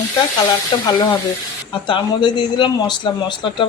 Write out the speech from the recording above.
কালারটা ভালো হবে। আর তার মধ্যে দিয়ে দিলাম মশলাটা।